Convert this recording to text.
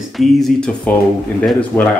It's easy to fold, and that is what I